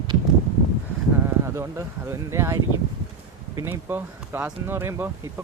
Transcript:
അതുകൊണ്ട് അതിന്റെ ആയിരിക്കും. പിന്നെ ഇപ്പോൾ ക്ലാസ് എന്ന് പറയുമ്പോൾ ഇപ്പോൾ.